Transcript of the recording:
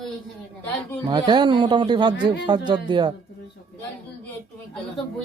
মাখেন মোটামুটি 5 জাত দিয়া।